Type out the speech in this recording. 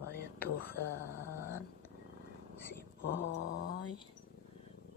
Ya Tuhan, si Boy.